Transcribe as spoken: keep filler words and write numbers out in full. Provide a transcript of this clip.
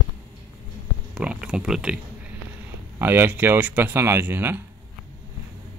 Pronto, completei. Aí aqui é os personagens, né?